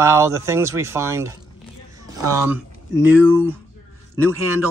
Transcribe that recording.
Wow, the things we find. New handle.